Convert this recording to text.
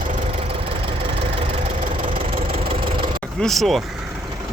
Так, ну що,